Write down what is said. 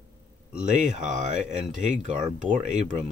Lehi and Hagar bore Abram,